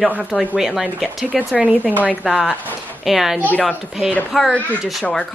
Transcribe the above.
Don't have to like wait in line to get tickets or anything like that. And we don't have to pay to park. We just show our